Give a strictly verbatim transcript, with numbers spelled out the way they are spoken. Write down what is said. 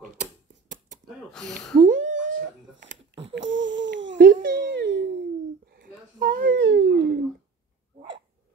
갈 거고. 별일 없으면 같이 가든가. 내가 정말 다 잊은 줄 아나 봐.